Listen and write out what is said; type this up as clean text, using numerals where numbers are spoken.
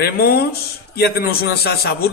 Vemos. Ya tenemos una salsa burger.